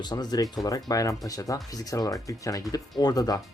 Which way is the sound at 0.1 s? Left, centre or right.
Left.